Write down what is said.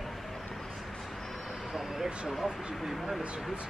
Van rechts zo af, dus ik neem aan dat ze goed.